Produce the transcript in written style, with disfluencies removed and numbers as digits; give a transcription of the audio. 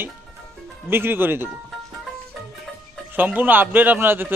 বিক্রি করে দেবো। সম্পূর্ণ আপডেট আপনারা দেখতে।